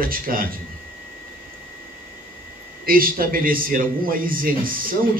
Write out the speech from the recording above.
Praticagem, estabelecer alguma isenção.